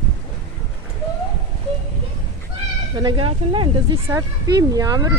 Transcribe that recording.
በነገራችን ላይ እንደዚህ ሰፊ የሚያምር።